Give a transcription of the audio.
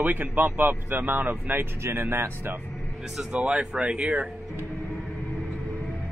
We can bump up the amount of nitrogen in that stuff. This is the life right here.